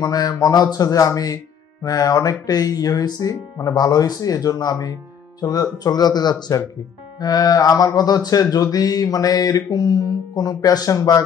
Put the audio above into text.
মানে মনে হচ্ছে যে আমি অনেকটাই ইয়ে হয়েছি, মানে ভালো হয়েছি, এজন্য আমি চলে যেতে যাচ্ছি আর কি। আমার কথা হচ্ছে যদি মানে এরকম কোনো পেশেন্ট বা